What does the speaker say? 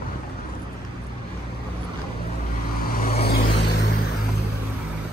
(no speech)